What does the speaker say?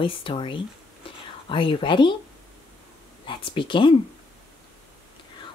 Story. Are you ready? Let's begin.